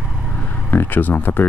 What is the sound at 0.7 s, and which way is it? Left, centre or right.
Speech, left.